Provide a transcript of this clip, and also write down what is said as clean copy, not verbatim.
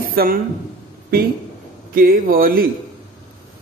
સંપી કેવલી.